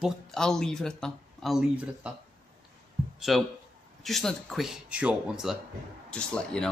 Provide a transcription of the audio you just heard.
But I'll leave it at that. I'll leave it at that. So, just a quick short one today. Just to let you know.